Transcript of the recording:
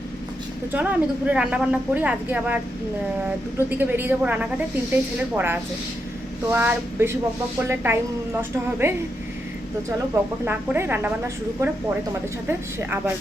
তো চলো আমি দুপুরে রান্না বান্না করি। আজকে আবার 2টোর দিকে বেরিয়ে যাবো রানাঘাটে, 3টেই ছেলের পড়া আছে। তো আর বেশি বকবক করলে টাইম নষ্ট হবে। তো চলো বকবক না করে রান্নাবান্না শুরু করে পরে তোমাদের সাথে সে আবার।